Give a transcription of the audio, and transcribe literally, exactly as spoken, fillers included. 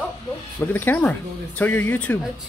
Look at the camera. Tell your YouTube.